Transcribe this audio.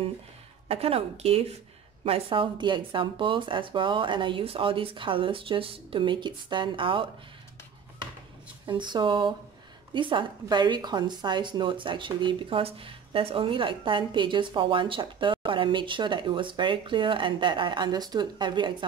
I kind of gave myself the examples as well, and I used all these colors just to make it stand out. And so these are very concise notes actually, because there's only like 10 pages for one chapter, but I made sure that it was very clear and that I understood every example.